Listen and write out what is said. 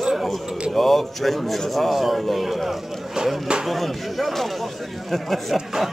Yok çekmiyor. Allah Allah. Ben.